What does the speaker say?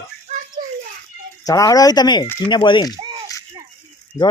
ચડાવડો તમે કિન્ને બોધીને.